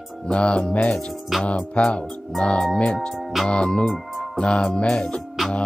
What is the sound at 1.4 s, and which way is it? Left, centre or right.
Speech, centre.